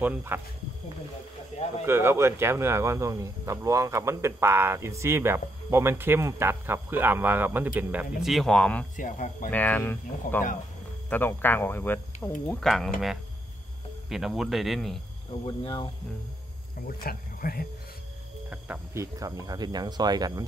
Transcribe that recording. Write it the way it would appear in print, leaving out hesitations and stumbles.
คนผัด เกิดกับเอิ้นแก๊บเนื้อก่อนช่วงนี้ รับรองครับ มันเป็นปลาอินทรีแบบบ่แม่นเค็มจัดครับ คืออามว่าครับ มันจะเป็นแบบอินทรีหอม เสียผักไป แม่น ต้อง แต่ต้องก้างออกให้เบิด โอ้โห ก้างมันแหม เปลี่ยนอาวุธได้เด้นี่ อาวุธยาว อาวุธสั้นครับ ผักตำพริกครับ นี่ครับ เฮ็ดหยังซอยกัน มัน